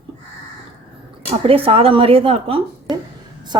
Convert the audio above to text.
அப்படியே சாதம் மாதிரியே தான் இருக்கும்.